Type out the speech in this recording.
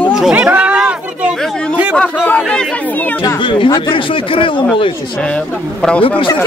Чого? І ми прийшли Кирилу молитися. Ми прийшли.